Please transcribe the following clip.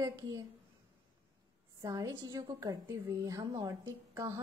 रखी है। सारी चीज़ों को करते हुए हम औरतें कहाँ।